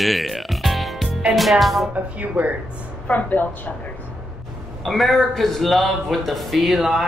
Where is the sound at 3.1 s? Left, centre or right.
Left.